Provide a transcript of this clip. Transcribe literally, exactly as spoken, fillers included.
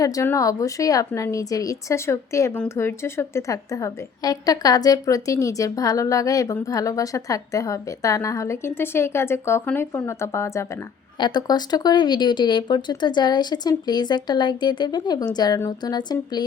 জন্য অবশ্যই আপনার নিজের ইচ্ছা শক্তি এবং ধৈর্য শক্তি থাকতে হবে। একটা কাজের প্রতি নিজের ভালো লাগা এবং ভালোবাসা থাকতে হবে, তা না হলে কিন্তু সেই কাজে কখনোই পূর্ণতা পাওয়া যাবে না। এত কষ্ট করে ভিডিওটির এই পর্যন্ত যারা এসেছেন প্লিজ একটা লাইক দিয়ে দেবেন এবং যারা নতুন আছেন প্লিজ।